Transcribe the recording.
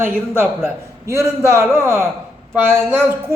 இருந்தாப்புல. இருந்தாலும்.